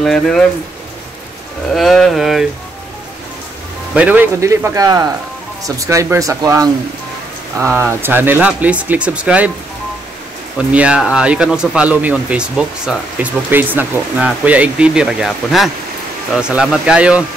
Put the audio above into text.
Lang ni ron. Ay. By the way, kung dili pa ka subscribers ako ang channel ha, please click subscribe. Unya, you can also follow me on Facebook sa Facebook page nako nga Kuya Ig TV ra gyapon ha. So salamat kayo.